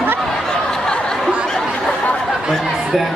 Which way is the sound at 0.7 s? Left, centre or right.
Centre.